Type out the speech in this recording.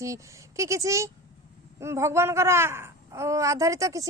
କି କିଛି ଭଗବାନଙ୍କର ଆଧାରିତ କିଛି।